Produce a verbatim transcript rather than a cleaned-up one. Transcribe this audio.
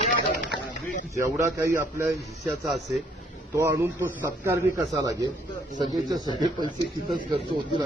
जेवढा काही आपल्या हिश्श्याचा असेल तो आणून तो सत्कारणी कसा लागेल, सगळेच्या सगळे पैसे तिथंच खर्च होतील.